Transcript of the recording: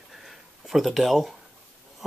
for the Dell.